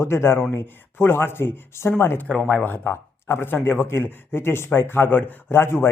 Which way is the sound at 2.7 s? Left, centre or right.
Left.